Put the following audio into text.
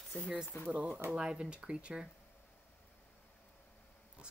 So here's the little alivened creature.